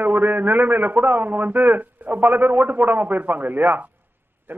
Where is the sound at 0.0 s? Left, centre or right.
Right.